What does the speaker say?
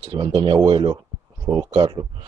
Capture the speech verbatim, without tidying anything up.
Se levantó mi abuelo, fue a buscarlo.